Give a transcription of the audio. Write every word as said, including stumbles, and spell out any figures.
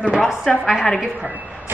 The Ross stuff, I had a gift card.